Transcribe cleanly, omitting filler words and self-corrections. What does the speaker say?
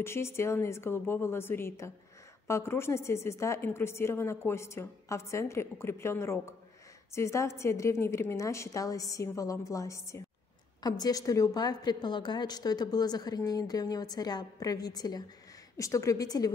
Лучи сделаны из голубого лазурита. По окружности звезда инкрустирована костью, а в центре укреплен рог. Звезда в те древние времена считалась символом власти. Абдеш Тулеубаев предполагает, что это было захоронение древнего царя, правителя, и что грабители